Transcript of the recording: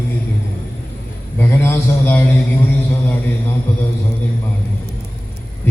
ബഹനാ സഹദായുടെയും Geevarghese സഹദായുടെയും 40 സഹോദരന്മാരുടെയും.